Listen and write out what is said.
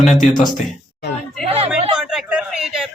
येत असते. Government contractor Shri.